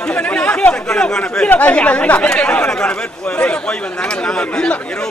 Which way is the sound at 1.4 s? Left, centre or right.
Left.